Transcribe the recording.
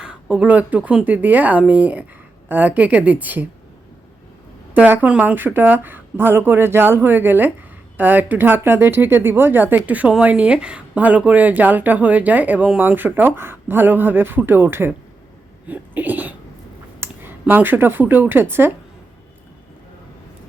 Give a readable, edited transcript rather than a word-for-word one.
ওগুলো একটু খুন্তি দিয়ে আমি কেকে দিচ্ছি। তো এখন মাংসটা ভালো করে জাল হয়ে গেলে একটু ঢাকনা দিয়ে ঢেকে দিব, যাতে একটু সময় নিয়ে ভালো করে জালটা হয়ে যায় এবং মাংসটাও ভালোভাবে ফুটে ওঠে। মাংসটা ফুটে উঠেছে।